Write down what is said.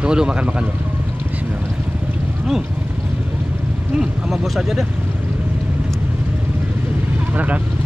Tunggu dulu, makan-makan dulu. Bismillahirrahmanirrahim. Sama bos aja deh. Enak kan?